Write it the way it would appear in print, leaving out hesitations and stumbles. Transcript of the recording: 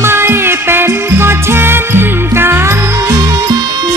ไม่เป็นก็เช่นกัน